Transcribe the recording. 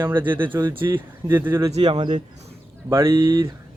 আমরা যেতে চলেছি আমাদের বাড়ির।